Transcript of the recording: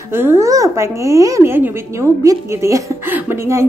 Pengen ya nyubit-nyubit gitu ya. Mendingan.